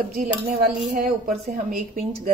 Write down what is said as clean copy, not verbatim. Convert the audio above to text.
सब्जी लगने वाली है। ऊपर से हम 1 पिंच।